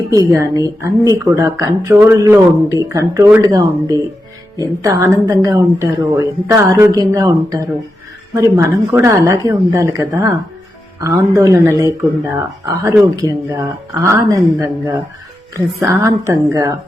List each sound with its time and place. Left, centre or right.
0.1 s a woman's voice: centre